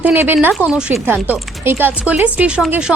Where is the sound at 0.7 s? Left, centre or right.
Centre.